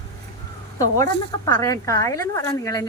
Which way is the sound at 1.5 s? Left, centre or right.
Centre.